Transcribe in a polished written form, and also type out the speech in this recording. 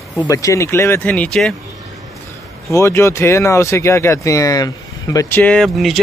वो बच्चे निकले हुए थे नीचे, वो जो थे ना उसे क्या कहते हैं, बच्चे नीचे।